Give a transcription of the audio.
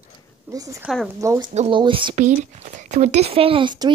This is kind of the lowest speed. So with this fan has three.